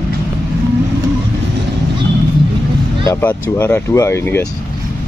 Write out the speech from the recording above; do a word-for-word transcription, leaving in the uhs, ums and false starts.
Dapat juara dua ini guys.